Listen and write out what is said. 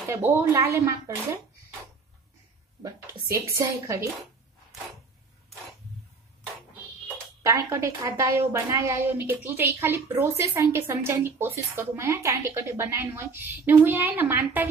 બહુ લાલે માં કરજે, બટ સેક જાય ખરી. કાંઈ કડે ખાધા આયો, બનાય આયો, મેં કે ચૂચે એ ખાલી પ્રોસેસ આઈ કે સમજાવવાની કોશિશ કરું મેં કે આઈ કે કડે બનાવીને હોય ને હું આય ને માનતા.